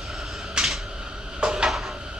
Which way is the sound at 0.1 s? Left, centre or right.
Centre.